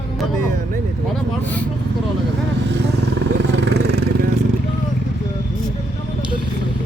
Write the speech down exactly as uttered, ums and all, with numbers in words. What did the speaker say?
नाही नाही. मला माणूस प्रोसेस करावं लागेल.